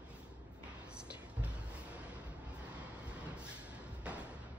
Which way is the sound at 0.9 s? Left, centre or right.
Centre.